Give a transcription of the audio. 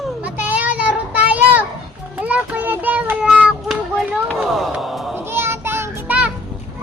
Mateo, laro tayo! Wala, Kuya De, wala akong gulong. Sige, antayin kita.